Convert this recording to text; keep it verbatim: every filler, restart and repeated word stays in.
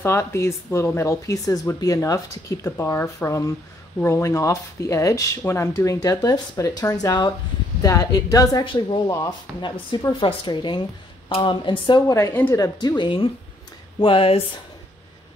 Thought these little metal pieces would be enough to keep the bar from rolling off the edge when I'm doing deadlifts, but it turns out that it does actually roll off, and that was super frustrating. Um, and so what I ended up doing was